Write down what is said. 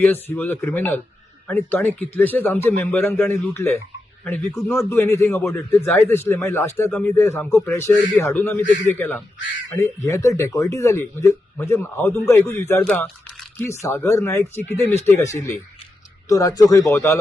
He was a criminal आनी ताणें कितलेशेच आमचे मेंबरांक ताणें लुटले आनी we could not do anything about it. ते जायत आशिल्ले. मागीर लास्टाक आमी ते सामको प्रेशर बी हाडून आमी ते कितें केलां आनी हें तर डेकॉयटी जाली. म्हणजे हांव तुमकां एकूच विचारता की सागर नायकची कितें मिस्टेक आशिल्ली? तो रातचो खंय भोंवतालो.